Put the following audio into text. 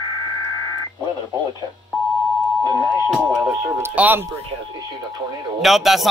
Weather Bulletin. The National Weather Service in Pittsburgh has issued a tornado Nope, that's